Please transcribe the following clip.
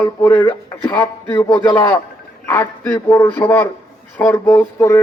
জামালপুরের 7টি উপজেলা, 8টি পৌরসভার সর্বস্তরের।